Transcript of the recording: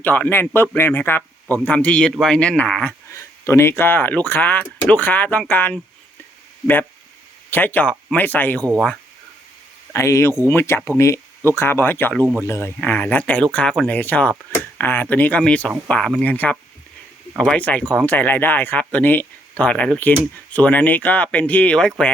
เจาะแน่นปุ๊บเลยไหมครับ ผมทำที่ยึดไว้แน่นหนา ตัวนี้ก็ลูกค้าต้องการ แบบ ใช้เจาะไม่ใส่หัว ไอหูมือจับพวกนี้ ลูกค้าบอกให้เจาะรูหมดเลย แล้วแต่ลูกค้าคนไหนชอบ ตัวนี้ก็มีสองฝาเหมือนกันครับ เอาไว้ใส่ของใส่อะไรได้ครับ ตัวนี้ถอดอะไรลูกชิ้น ส่วนอันนี้ก็เป็นที่ไว้แขวน